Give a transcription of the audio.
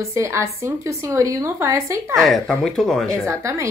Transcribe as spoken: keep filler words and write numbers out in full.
Você, assim que o senhorio não vai aceitar. É, tá muito longe. Exatamente.